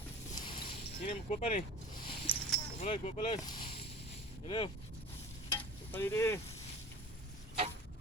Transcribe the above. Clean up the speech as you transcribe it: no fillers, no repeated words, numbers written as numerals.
นี่มาขุดไปนี่ ขุดไปเลย ขุดไปเลย เร็วๆ ขุดไปดีๆ